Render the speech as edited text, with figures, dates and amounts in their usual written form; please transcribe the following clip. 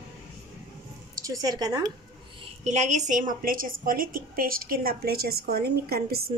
చూసారు కదా, ఇలాగే సేమ్ అప్లై చేసుకోవాలి. థిక్ పేస్ట్ కింద అప్లై చేసుకోవాలి. మీకు కనిపిస్తుంది.